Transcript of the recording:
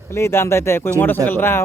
খালি দান দাইতে কই মোটরসাইকেল রাখা।